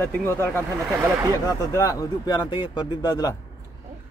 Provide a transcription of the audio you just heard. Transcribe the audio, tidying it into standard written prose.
ᱛᱤᱸᱜᱩ ᱦᱟᱛᱟᱲ ᱠᱟᱱ ᱛᱟᱦᱮᱸ, ᱱᱟᱥᱮ ᱵᱟᱞᱮ ᱛᱤᱭᱟᱹᱜ ᱠᱟᱫᱟ, ᱛᱚ ᱫᱮᱞᱟ ᱩᱫᱩᱜ ᱯᱮᱭᱟ ᱱᱟᱛᱮ ᱜᱮ ᱯᱨᱚᱫᱤᱯ ᱫᱟ ᱫᱮᱞᱟ᱾